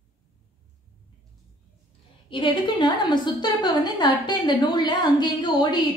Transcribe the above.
இது எதுக்குன்னா நம்ம சுத்துறப்ப வந்து இந்த அட்டை இந்த நூல்ல அங்கே இங்கே ஓடி.